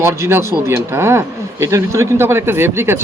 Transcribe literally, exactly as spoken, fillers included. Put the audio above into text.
Original সৌদিয়ানটা, হ্যাঁ, এটার ভিতরে কিন্তু আবার একটা রেপ্লিকা।